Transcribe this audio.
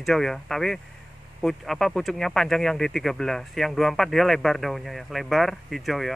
Hijau ya, tapi pucuknya panjang yang D13. Yang 24 dia lebar daunnya ya, lebar hijau ya.